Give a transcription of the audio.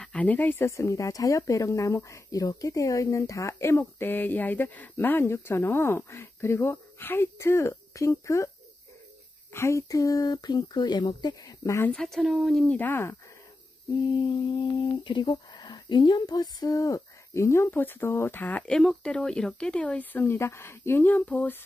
아내가 있었습니다. 자엽 배롱나무 이렇게 되어 있는 다 애목대 이 아이들 16,000원. 그리고 하이트 핑크 애목대 14,000원입니다. 그리고 유니언포스도 다 애목대로 이렇게 되어 있습니다. 유니언포스.